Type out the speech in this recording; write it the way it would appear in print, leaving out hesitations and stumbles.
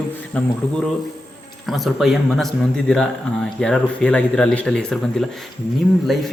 ನಮ್ಮ ಹುಡುಗರು ಒಂದು ಸ್ವಲ್ಪ ಏನು ಮನಸ್ಸು ನೊಂದಿದ್ದೀರಾ, ಯಾರು ಫೇಲ್ ಆಗಿದ್ದೀರಾ, ಲಿಸ್ಟಲ್ಲಿ ಹೆಸರು ಬಂದಿಲ್ಲ, ನಿಮ್ಮ ಲೈಫ್.